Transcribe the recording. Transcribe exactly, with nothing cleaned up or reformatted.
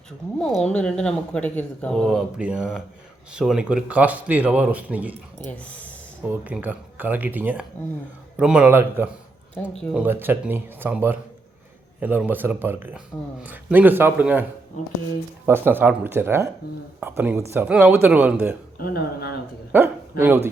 சும்மா ஒன்று ரெண்டு நமக்கு கிடைக்கிறதுக்கு. ஓ, அப்படியா? ஸோ இன்னைக்கு ஒரு காஸ்ட்லி ரவா ரோஸ்ட் இன்னைக்கு. எஸ். ஓகேங்க்கா, கலக்கிட்டீங்க. ரொம்ப நல்லா இருக்குக்கா. Thank you. உங்கள் சட்னி, சாம்பார் எல்லாம் ரொம்ப சிறப்பாக இருக்குது. நீங்கள் சாப்பிடுங்க. ஓகே. ஃபஸ்ட் நான் சாப்பிட்டு முடிச்சிடுறேன். அப்புறம் நீங்கள் ஊற்றி சாப்பிடுங்க. நான் ஊற்றுறேன் வந்து. வேண்டாம் வேண்டாம், நானே ஊற்றிக்கிறேன். ஆ, நீங்கள் ஊற்றி.